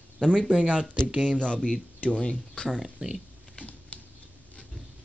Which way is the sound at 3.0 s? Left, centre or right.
Right.